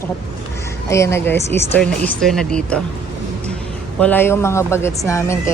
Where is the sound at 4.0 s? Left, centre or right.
Centre.